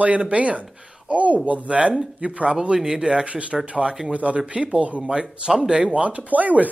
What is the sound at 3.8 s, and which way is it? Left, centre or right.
Speech, centre.